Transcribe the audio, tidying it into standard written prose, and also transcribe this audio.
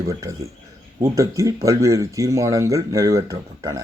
நடைபெற்றது. கூட்டத்தில் பல்வேறு தீர்மானங்கள் நிறைவேற்றப்பட்டன.